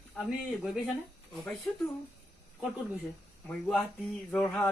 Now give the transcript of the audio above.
আপুনি গৈ পাইছেনে? অ, পাইছোতো। ক'ত ক'ত গৈছে? মই গুৱাহাটী, যোৰহাট।